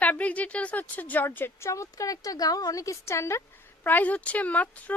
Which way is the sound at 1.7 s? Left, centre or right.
Left.